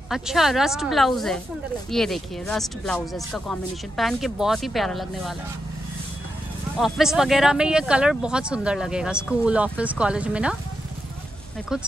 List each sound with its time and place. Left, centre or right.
0.1 s speech: centre
6.8 s speech: centre